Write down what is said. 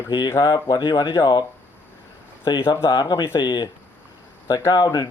ครับ วันนี้จะออก433ก็มี4แต่91